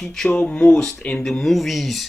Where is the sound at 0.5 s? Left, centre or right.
Left.